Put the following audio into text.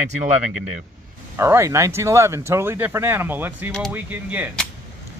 1911 can do. All right, 1911, totally different animal. Let's see what we can get.